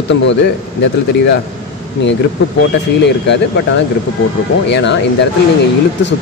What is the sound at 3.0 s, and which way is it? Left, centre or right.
Speech, left.